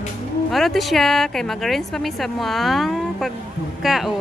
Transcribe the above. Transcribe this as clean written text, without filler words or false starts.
Maro to siya kay mag-arrange pa mi sa muang pagkaon.